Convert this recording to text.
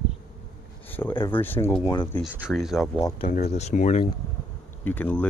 So every single one of these trees I've walked under this morning, you can